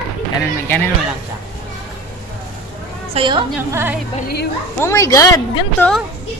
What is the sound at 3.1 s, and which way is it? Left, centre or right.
Speech, centre.